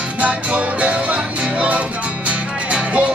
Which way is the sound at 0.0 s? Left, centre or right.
Right.